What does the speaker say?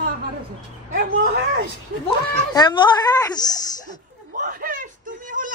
এ মহেশ, এ মহেশ, মহেশ তুমি।